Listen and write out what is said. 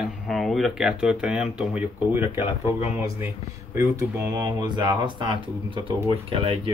Ha újra kell tölteni, nem tudom, hogy akkor újra kell-e programozni. A YouTube-on van hozzá használati útmutató, hogy kell egy